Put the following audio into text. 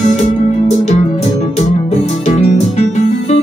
(no speech)